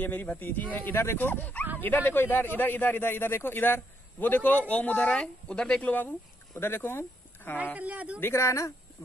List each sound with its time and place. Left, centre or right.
0.0 s a man's voice: left
5.9 s speech: left
7.7 s speech: centre
8.2 s speech: left